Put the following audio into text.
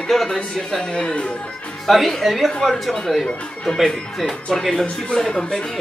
Creo que todavía ni siquiera está al nivel de Dio. Para mí, el viejo va a luchar contra Dio. Tom Petty. Sí. Porque los discípulos de Tom Petty.